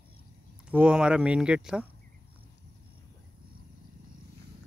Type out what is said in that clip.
वो हमारा main gate था।